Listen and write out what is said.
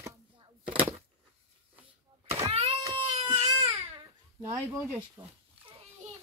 نه بونجش کن.